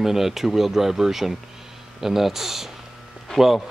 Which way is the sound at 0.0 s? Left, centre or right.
Centre.